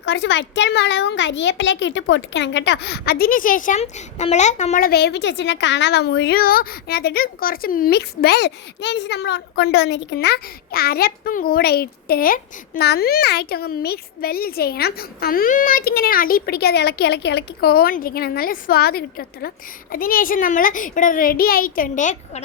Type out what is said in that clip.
കുറച്ച് വറ്റൽ മുളകും കരിവേപ്പിലൊക്കെ ഇട്ട് പൊട്ടിക്കണം കേട്ടോ. അതിനുശേഷം നമ്മൾ വേവിച്ച് വെച്ചിരുന്ന കണവ മുഴുവൻ അതിനകത്തിട്ട് കുറച്ച് മിക്സ് വെൽ. അതിനുശേഷം നമ്മൾ കൊണ്ടുവന്നിരിക്കുന്ന അരപ്പും കൂടെ ഇട്ട് നന്നായിട്ടങ്ങ് മിക്സ് വെൽ ചെയ്യണം. നന്നായിട്ടിങ്ങനെ അടി പിടിക്കാതെ ഇളക്കി ഇളക്കി ഇളക്കിക്കൊണ്ടിരിക്കണം, നല്ല സ്വാദ് കിട്ടത്തുള്ളൂ. അതിനുശേഷം നമ്മൾ ഇവിടെ റെഡി ആയിട്ടുണ്ട്.